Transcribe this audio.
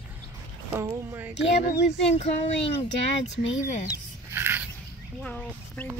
Oh my goodness. Yeah, but we've been calling Dad's Mavis. Well, I